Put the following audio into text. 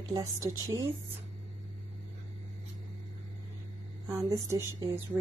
Leicester cheese. And this dish is